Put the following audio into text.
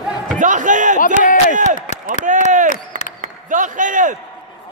Ձախերը, ձախերը, ապրես, ձախերը։